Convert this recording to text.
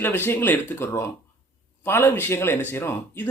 சில விஷயங்களை எடுத்துக்கிறோம், பல விஷயங்களை என்ன செய்கிறோம், இது.